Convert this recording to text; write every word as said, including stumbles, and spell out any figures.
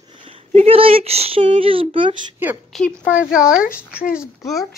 You could like exchange his books. You keep five dollars, trade his books.